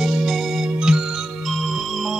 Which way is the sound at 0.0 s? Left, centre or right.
Centre.